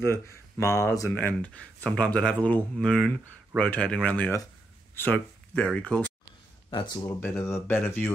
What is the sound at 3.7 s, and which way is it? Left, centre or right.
Speech, centre.